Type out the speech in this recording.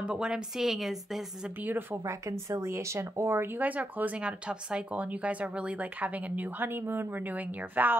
But what I'm seeing is this is a beautiful reconciliation, or you guys are closing out a tough cycle and you guys are really like having a new honeymoon, renewing your vows.